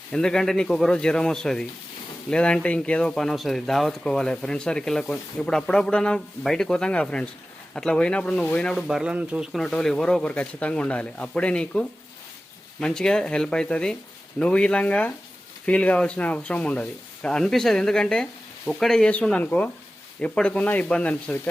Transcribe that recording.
ఎందుకంటే నీకు ఒకరోజు జ్వరం వస్తుంది, లేదంటే ఇంకేదో పని వస్తుంది, దావత్కోవాలి ఫ్రెండ్స్ సర్కిల్లో. ఇప్పుడు అప్పుడప్పుడన్నా బయటకు పోతాం కదా ఫ్రెండ్స్, అట్లా పోయినప్పుడు నువ్వు పోయినప్పుడు బర్రెలను చూసుకునేటోళ్ళు ఎవరో ఒకరు ఖచ్చితంగా ఉండాలి. అప్పుడే నీకు మంచిగా హెల్ప్ అవుతుంది. నువ్వు ఇలాగా ఫీల్ కావాల్సిన అవసరం ఉండదు అనిపిస్తుంది. ఎందుకంటే ఒక్కడే చేస్తుండ అనుకో ఎప్పటికున్నా ఇబ్బంది అనిపిస్తుంది.